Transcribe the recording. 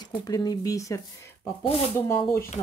Купленный бисер. По поводу молочного.